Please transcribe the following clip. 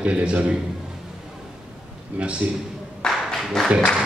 Les amis. Merci.